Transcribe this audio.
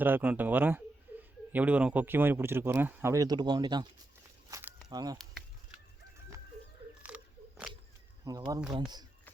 இருக்கணுன்ட்டுங்க. பாருங்க எப்படி வரும், கொக்கி மாதிரி பிடிச்சிருக்கு பாருங்க. அப்படியே எடுத்துகிட்டு போக வேண்டியதான். வாங்க, அங்கே பாருங்க ஃப்ரெண்ட்ஸ்.